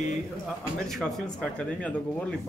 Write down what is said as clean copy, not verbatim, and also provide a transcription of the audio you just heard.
Američka filmska akademija dogovorili.